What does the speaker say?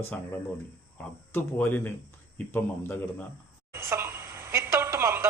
സങ്കടം തോന്നി. അതുപോലെ ഇപ്പം മമത കിടന്ന വിത്തൗട്ട് മമത.